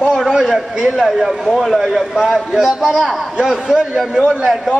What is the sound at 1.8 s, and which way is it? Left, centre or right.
A man's voice, centre.